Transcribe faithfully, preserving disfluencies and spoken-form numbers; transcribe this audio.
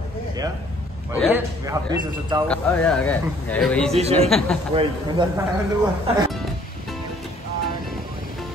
Yeah? Yeah. We have this as a towel. Oh yeah, okay. Yeah, easy. T-shirt. Wait.